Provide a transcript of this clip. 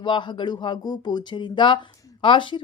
ವಿವಾಹಗಳು ಹಾಗೂ ಪೂಜ್ಯರಿಂದ.